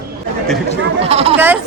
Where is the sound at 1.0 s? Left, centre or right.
Centre.